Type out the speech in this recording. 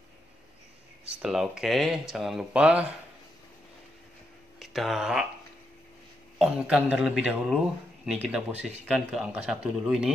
Setelah oke, jangan lupa kita on-kan terlebih dahulu. Ini kita posisikan ke angka 1 dulu ini.